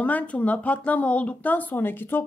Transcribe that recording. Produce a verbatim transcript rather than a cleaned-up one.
Momentumla patlama olduktan sonraki top.